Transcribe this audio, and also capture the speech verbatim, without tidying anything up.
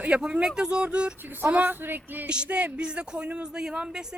Yapabilmek de zordur. Çünkü sana Ama sürekli işte biz de koynumuzda yılan.